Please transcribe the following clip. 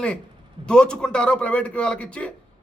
దోచుకుంటారో ప్రైవేట్కి వాళ్ళకి ఇచ్చి.